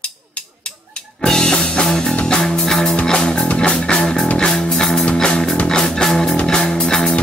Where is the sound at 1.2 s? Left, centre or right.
Centre.